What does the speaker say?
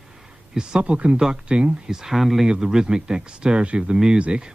His supple conducting, his handling of the rhythmic dexterity of the music,